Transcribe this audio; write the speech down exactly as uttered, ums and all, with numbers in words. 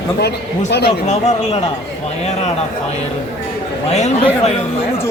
Pushpa flower അല്ലടാ, ഫയറാടാ, fire, wild fire.